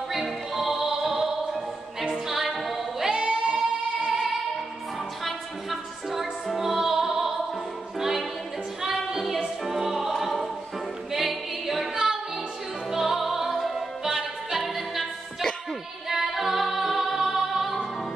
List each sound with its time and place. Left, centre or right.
0.1 s music: centre
2.2 s a capella: centre
3.1 s singing: right
5.2 s music: centre
11.1 s a capella: centre
12.9 s music: centre